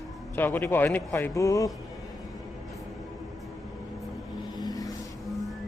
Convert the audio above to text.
자, 그리고 아이오닉 5.